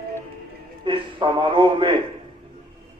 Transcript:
इस समारोह में।